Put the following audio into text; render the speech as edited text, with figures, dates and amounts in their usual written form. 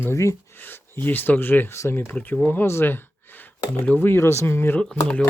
Нові. Є також самі противогази, нульовий розмір, нульовий.